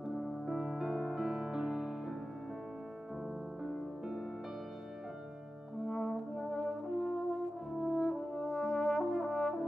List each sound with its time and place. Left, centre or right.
0.5 s music: centre
3.6 s music: centre
5.9 s brass instrument: centre